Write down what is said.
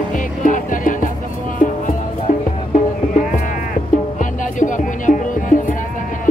Ikhlas dari Anda semua, halal bagi kamu dan keluarga. Anda juga punya perut, Anda merasakan.